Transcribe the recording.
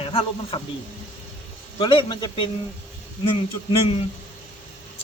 ถ้ารถมันขับดี ตัวเลขมันจะเป็น 1.1